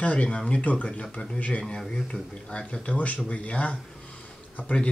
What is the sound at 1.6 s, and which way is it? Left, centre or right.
A man's voice, centre.